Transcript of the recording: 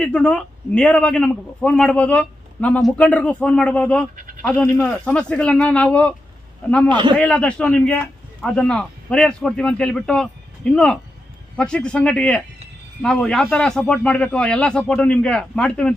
ಇದ್ರೂ ನೇರವಾಗಿ ನಮಗೆ ಫೋನ್ ಮಾಡ್ಬೋದು, ನಮ್ಮ ಮುಖಂಡರಿಗೂ ಫೋನ್ ಮಾಡ್ಬೋದು. ಅದು ನಿಮ್ಮ ಸಮಸ್ಯೆಗಳನ್ನು ನಾವು ನಮ್ಮ ಕೈಲಾದಷ್ಟು ನಿಮಗೆ ಅದನ್ನು ಪರಿಹರಿಸ್ಕೊಡ್ತೀವಿ ಅಂತ ಹೇಳ್ಬಿಟ್ಟು, ಇನ್ನೂ ಪಕ್ಷಕ್ಕೆ ಸಂಘಟನೆಗೆ ನಾವು ಯಾವ ಥರ ಸಪೋರ್ಟ್ ಮಾಡಬೇಕು, ಎಲ್ಲ ಸಪೋರ್ಟು ನಿಮಗೆ ಮಾಡ್ತೀವಿ ಅಂತ.